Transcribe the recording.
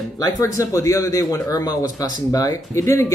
Like for example, the other day when Irma was passing by, it didn't get